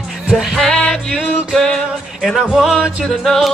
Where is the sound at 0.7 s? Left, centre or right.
Centre.